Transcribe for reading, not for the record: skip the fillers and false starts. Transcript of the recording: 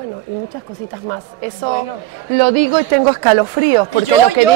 Bueno, y muchas cositas más. Eso lo digo y tengo escalofríos, porque lo que